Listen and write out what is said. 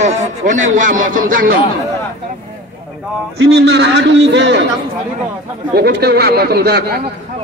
Onek wa mosom jak no. Chini mara hadungni bo bohut khe wa mosom jak.